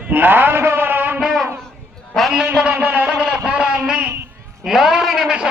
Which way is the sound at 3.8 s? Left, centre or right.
Centre.